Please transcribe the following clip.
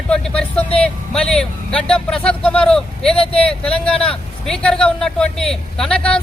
పరిస్థితి ఉంది. మళ్ళీ గడ్డం ప్రసాద్ కుమార్ ఏదైతే తెలంగాణ స్పీకర్ గా ఉన్నటువంటి తన.